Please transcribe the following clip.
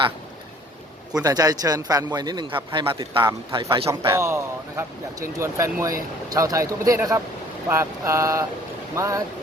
คุณแสนชัยเชิญแฟนมวยนิดนึงครับ ให้มาติดตามไทยไฟท์ช่อง8 ก็นะครับอยากเชิญชวนแฟนมวยชาวไทยทั่วประเทศนะครับฝาก มา